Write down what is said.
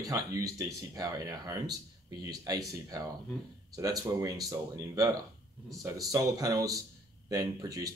We can't use DC power in our homes. We use AC power. So that's where we install an inverter. So the solar panels then produce